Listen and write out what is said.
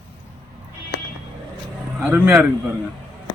அருமையாக இருக்குது பாருங்க.